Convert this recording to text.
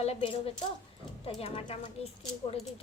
বেরোবে তো, তাই জামাটা আমাকে ইস্ত্রি করে দিতে।